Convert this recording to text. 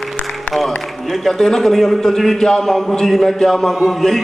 हाँ, ये कहते हैं ना कन्हैया मित्तल जी भी, क्या मांगू जी मैं क्या मांगू, यही।